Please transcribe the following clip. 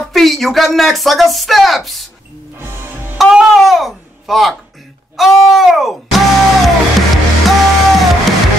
Feet, you got necks, I got steps. Oh! Fuck. Oh! Oh! Oh!